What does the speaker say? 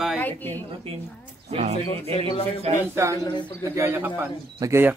Hiking. Routine. Minsan, nagyayakapan. Nagyayak.